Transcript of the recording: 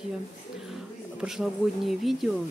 Прошлогоднее видео.